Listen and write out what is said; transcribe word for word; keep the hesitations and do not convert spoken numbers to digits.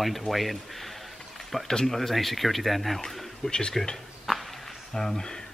To weigh in, but it doesn't look like there's any security there now, which is good. Um,